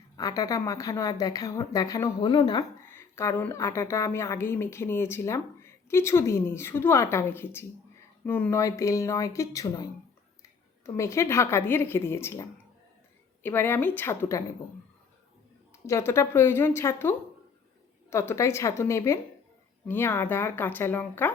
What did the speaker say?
আটাটা মাখানো আর দেখানো হলো না, কারণ আটাটা আমি আগেই মেখে নিয়েছিলাম। কিছু দিনই শুধু আটা মেখেছি, নুন নয়, তেল নয়, কিচ্ছু নয়। তো মেখে ঢাকা দিয়ে রেখে দিয়েছিলাম। এবারে আমি ছাতুটা নেব। যতটা প্রয়োজন ছাতু ততটাই ছাতু নেবেন। নিয়ে আদা আর কাঁচা লঙ্কা।